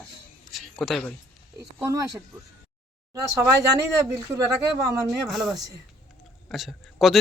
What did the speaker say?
কোথায় বাড়ি? কোন আইসাদপুর। আমরা সবাই জানি যে বিলকুল বেটাকে বা আমার মেয়ে ভালোবাসে। আচ্ছা, কত?